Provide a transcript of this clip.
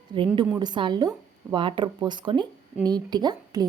2-3 సార్లు వాటర్ పోసుకొని నీట్గా క్లీన్.